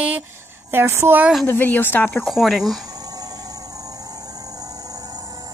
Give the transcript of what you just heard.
Therefore, the video stopped recording.